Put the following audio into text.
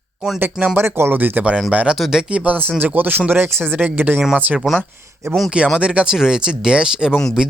Contact নাম্বারে কলও দিতে পারেন ভাইরা। তো দেখতেই পাচ্ছেন যে কত সুন্দর এক সাইজের এক গেটিংয়ের মাছের পোনা এবং কি আমাদের কাছে রয়েছে দেশ এবং।